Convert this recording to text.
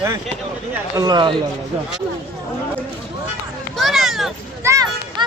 আল্লাহ আল্লাহ আল্লাহ।